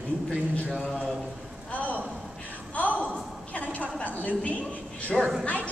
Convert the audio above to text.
Looping job. Oh, can I talk about looping? Sure. I